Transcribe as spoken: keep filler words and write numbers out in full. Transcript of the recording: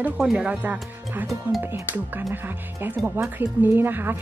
ทุกคนเดี๋ยวเราจะพาทุกคนไปแอบดูกันนะคะ อยากจะบอกว่าคลิปนี้นะคะ